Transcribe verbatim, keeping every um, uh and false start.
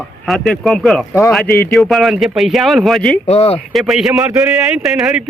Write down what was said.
હા, તો એક કામ કરો. હા. આજે ઈટી ઉપાડવાના જે પૈસા આવે ને હોજી, હા. એ પૈસા માર જોડે આવીને ત્રણ હરી.